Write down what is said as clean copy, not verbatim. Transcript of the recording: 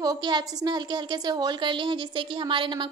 Fork की help से इसमें हल्के हल्के से होल कर लिए हैं, जिससे कि हमारे नमक।